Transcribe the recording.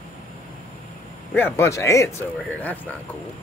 We got a bunch of ants over here. That's not cool.